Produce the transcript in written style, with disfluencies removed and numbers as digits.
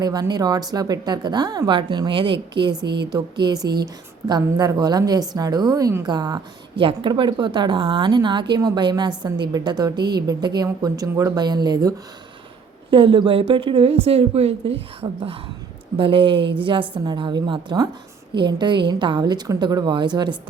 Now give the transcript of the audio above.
ఇవన్నీ రాడ్స్లా పెట్టారు కదా, వాటి మీద ఎక్కేసి తొక్కేసి గందరగోళం చేస్తున్నాడు. ఇంకా ఎక్కడ పడిపోతాడా అని నాకేమో భయమేస్తుంది బిడ్డతోటి. ఈ బిడ్డకేమో కొంచెం కూడా భయం లేదు, నన్ను భయపెట్టడమే సరిపోయింది. అబ్బా భలే ఇది చేస్తున్నాడు అవి మాత్రం. ఏంటో ఏంటి ఆవలించుకుంటే కూడా వాయిస్ ఓవర్ ఇస్తాను.